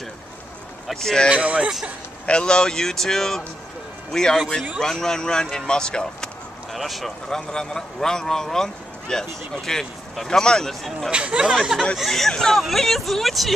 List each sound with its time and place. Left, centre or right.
0.9 s speech: centre
1.3 s speech: right
2.2 s speech: centre
6.7 s speech: centre
7.2 s speech: centre
10.7 s speech: centre
11.1 s speech: right
12.0 s speech: centre